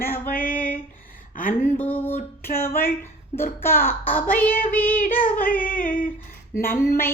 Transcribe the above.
அன்பு உற்றவள் துர்கா அபய வீடவள் நன்மை.